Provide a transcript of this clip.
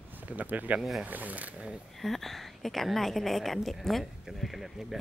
Đặc biệt cái cảnh như này, cái này. Đó, cái cảnh này có lẽ cảnh đẹp nhất. Cái này cảnh đẹp nhất đây.